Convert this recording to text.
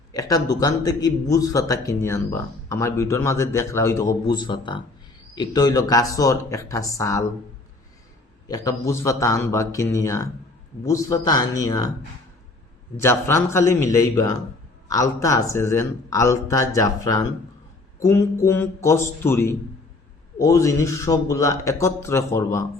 একটা দোকান থেকে বুঝ পাতা কিনে আনবা। আমার ভিডিওর মাঝে দেখলা ওই দেখো বুঝ পাতা, একটা হইল গাছর একটা চাল, একটা বুঝ পাতা আনবা কিনিয়া, বুঝ পাতা আনিয়া জাফরান খালি মিলাইবা, আলতা আছে যেন আলতা জাফরান কুমকুম কস্তুরি ও জিনিস সবগুলা একত্রে করবা।